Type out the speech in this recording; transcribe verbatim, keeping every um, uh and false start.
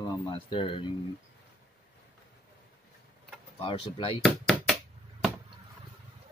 Mga master, yung power supply.